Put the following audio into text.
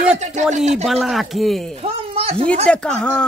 टोली बला के ई देख।